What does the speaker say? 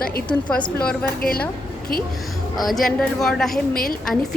तर इथून फर्स्ट फ्लोअरवर गेलं की जनरल वॉर्ड आहे, मेल आणि.